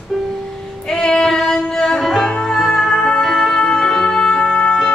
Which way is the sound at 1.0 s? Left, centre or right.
Centre.